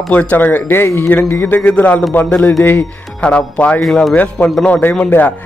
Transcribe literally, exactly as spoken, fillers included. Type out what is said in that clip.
வச்சானுங்க. டேய் எனக்கு கிட்ட இருக்குதுடா அந்த பண்டலு. டேய் அடா பாவீங்களா, வேஸ்ட் பண்ணிட்டனோ டைமண்டு.